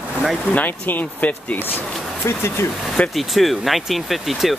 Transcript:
1950s. 52. 52. 1952.